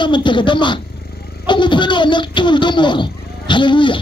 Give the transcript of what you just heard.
Ram min tekɛ däman. Ɛŋu pen ɔ näk col dämuɔrɔ? Haleluya.